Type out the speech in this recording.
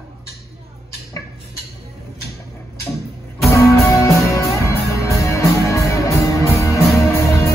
(no speech)